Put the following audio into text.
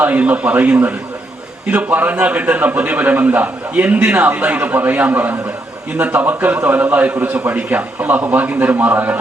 എന്ന് പറയുന്നത്? ഇത് പറഞ്ഞാ കിട്ടുന്ന പ്രതിഫലം എന്താ? എന്തിനാ അള്ളാഹ് ഇത് പറയാൻ പറഞ്ഞത്? ഇന്ന് തവക്കൽത്തു അലല്ലാഹയെ കുറിച്ച് പഠിക്കാം. അള്ളാഹു ഭാഗ്യം തരുമാറാകട്ടെ.